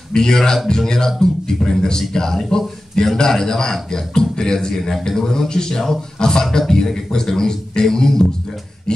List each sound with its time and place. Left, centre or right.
0.1 s a man's voice: centre